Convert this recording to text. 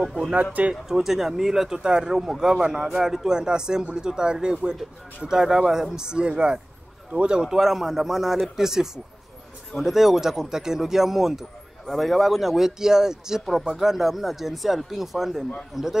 Konate toche Nyamira totarere omogavana iga aria, twende assembly totarere ekwende totarere aba MCA iga aria. Togocha gotwara maandamano are peaceful, onde taiyo ogocha koruta kendo kia monto. Aba iga bakonya goetia chipropaganda buna Gen Z are being funded, onde.